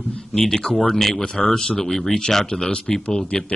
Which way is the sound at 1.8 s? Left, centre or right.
Centre.